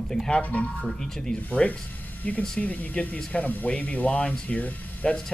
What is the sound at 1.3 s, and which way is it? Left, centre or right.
Speech, left.